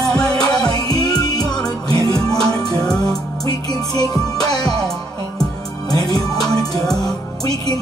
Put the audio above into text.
Whatever you wanna do, Whatever you wanna do, we can take a ride. Whatever you wanna do, we can.